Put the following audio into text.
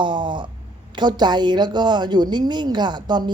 เข้าใจแล้วก็อยู่นิ่งๆค่ะ ตอนนี้